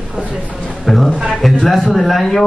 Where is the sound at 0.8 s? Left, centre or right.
Centre.